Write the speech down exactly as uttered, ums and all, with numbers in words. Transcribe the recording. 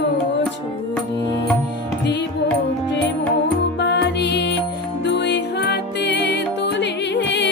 ঝুলি, দিব প্রেম বাড়ি দুই হাতে তুলি।